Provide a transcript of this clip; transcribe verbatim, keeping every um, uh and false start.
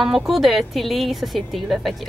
Mon cours de télé-société, là, fait que.